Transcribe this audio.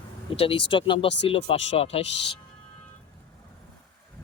এটার stock number ছিল 528।